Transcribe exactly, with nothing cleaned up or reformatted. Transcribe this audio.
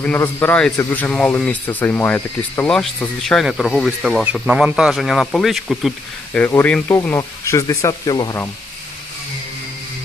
Він розбирається, дуже мало місця займає такий стелаж. Це звичайний торговий стелаж. От навантаження на поличку тут е, орієнтовно шістдесят кілограмів.